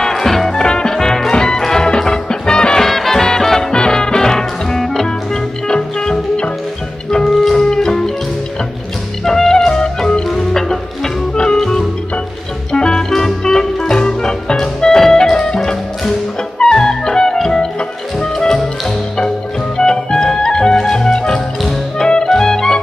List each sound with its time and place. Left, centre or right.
0.0 s music: centre
0.6 s music: left
2.8 s music: centre
3.7 s music: left
5.8 s music: left
9.2 s music: centre; by 13.0 s left
13.1 s music: centre
14.9 s music: centre
16.7 s music: left
19.8 s music: left